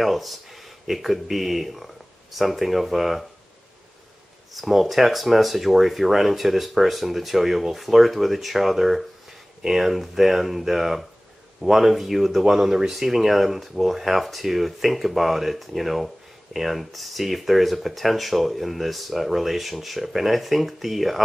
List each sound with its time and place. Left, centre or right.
0.0 s speech: centre
4.6 s speech: centre